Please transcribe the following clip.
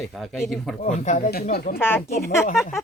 ขาไก่กินหอดคน ขาไก่กินหอดคน ขากิน ต้มแล้ว